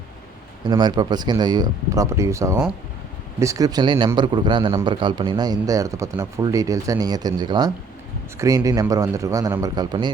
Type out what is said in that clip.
இந்த மாதிரி பர்பஸ்க்கு இந்த ப்ராப்பர்ட்டி யூஸ் ஆகும். டிஸ்கிரிப்ஷன்லேயே நம்பர் கொடுக்குறேன். அந்த நம்பர் கால் பண்ணிங்கன்னா இந்த இடத்த பற்றின ஃபுல் டீட்டெயில்ஸை நீங்கள் தெரிஞ்சுக்கலாம். ஸ்க்ரீன்லேயும் நம்பர் வந்துட்டுருக்கோம். அந்த நம்பர் கால் பண்ணி.